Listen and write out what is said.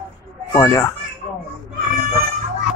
One, yeah.